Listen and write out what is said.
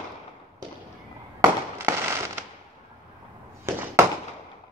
(no speech)